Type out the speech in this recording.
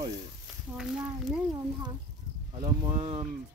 نه، نه، ها. حالا ما هم.